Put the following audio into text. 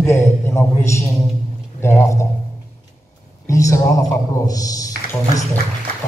The inauguration thereafter. Please, a round of applause for Mr.